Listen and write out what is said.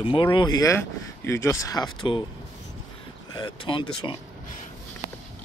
Tomorrow here, you just have to turn this one.